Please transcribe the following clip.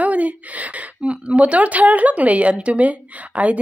A ni. Motor thar hlak lei an tum e.